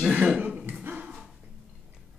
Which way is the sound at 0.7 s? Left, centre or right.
Right.